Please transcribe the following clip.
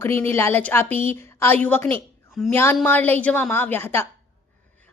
નોકરીની લાલચ આપી આ યુવકને મ્યાનમાર લઈ જવામાં આવ્યા હતા.